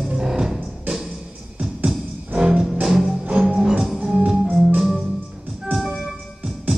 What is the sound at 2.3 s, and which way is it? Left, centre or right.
Music, right.